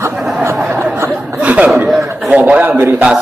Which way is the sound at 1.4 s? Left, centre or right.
Centre.